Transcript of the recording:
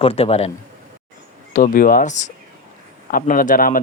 করতে পারেন। তো ভিউয়ার্স, আপনারা যারা আমাদের